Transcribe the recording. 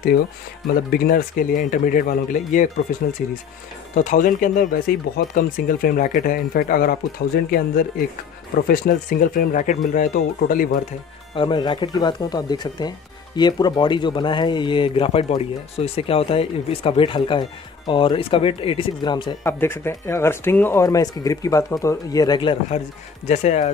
हो, मतलब बिगनर्स के लिए, इंटरमीडिएट वालों के लिए ये एक प्रोफेशनल सीरीज़। तो 1000 के अंदर वैसे ही बहुत कम single frame racket है। इनफैक्ट अगर आपको 1000 के अंदर एक professional single frame racket मिल रहा है तो टोटली वर्थ है। अगर मैं रैकेट की बात करूँ तो आप देख सकते हैं ये पूरा बॉडी जो बना है ये ग्राफाइट बॉडी है। सो इससे क्या होता है, इसका वेट हल्का है और इसका वेट 86 ग्राम्स है। आप देख सकते हैं। अगर स्ट्रिंग और मैं इसकी ग्रिप की बात करूँ तो ये रेगुलर हर जैसे